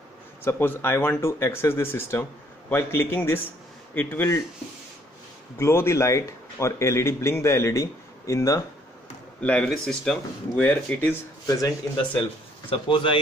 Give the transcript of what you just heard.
Suppose I want to access the system. While clicking this, it will glow the light or LED, blink the LED in the library system where it is present in the shelf. Suppose I